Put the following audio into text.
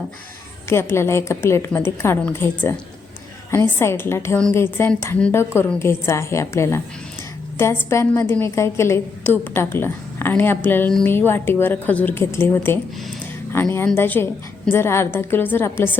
की आपल्याला एका प्लेटमध्ये काढून घ्यायचं आणि साईडला ठेवून घ्यायचं आणि थंड करून घ्यायचं आहे आपल्याला. त्याच पॅनमध्ये मी काय केलं, तूप टाकलं आणि आपल्याला मी वाटीवर खजूर घेतले होते आणि अंदाजे जर अर्धा किलो जर आपलं.